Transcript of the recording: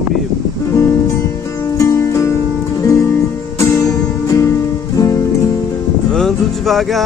Comigo. Ando devagar.